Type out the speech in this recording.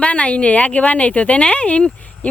বানাই নে, আগে বানাইতো তাই না?